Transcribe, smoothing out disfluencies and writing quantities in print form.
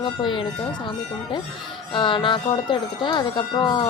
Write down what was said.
போய் எடுத்தேன். சாமி கும்பிட்டு நான் குடத்தை எடுத்துட்டேன். அதுக்கப்புறம்.